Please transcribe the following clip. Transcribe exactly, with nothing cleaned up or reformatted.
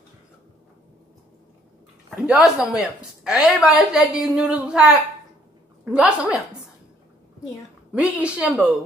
Y'all some wimps. Everybody said these noodles was hot. Y'all some wimps. Yeah. We eat Shimbo.